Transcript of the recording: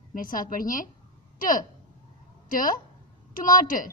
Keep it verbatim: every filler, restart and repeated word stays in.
मेरे साथ पढ़िए, ट ट टमाटर।